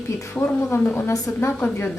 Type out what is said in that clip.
Під формулами у нас однакові.